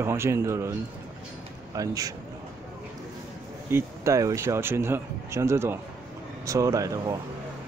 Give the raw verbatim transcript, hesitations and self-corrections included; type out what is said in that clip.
黄线的人安全。一带为小群车，像这种车来的话。